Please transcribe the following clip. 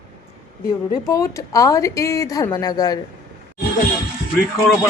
Bureau report, RA Dharmanagar. বৃক্ষরোপণ।